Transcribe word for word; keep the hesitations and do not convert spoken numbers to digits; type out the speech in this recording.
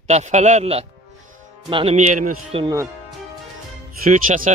Dəfələrlə mənim yerimin üstündən suyu kəsər.